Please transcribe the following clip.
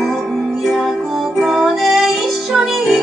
今夜ここで一緒に。